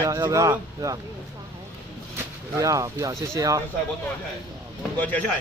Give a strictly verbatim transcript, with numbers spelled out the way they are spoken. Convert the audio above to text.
要要不要？不要，不要不要，谢谢啊。无大只，无食啥？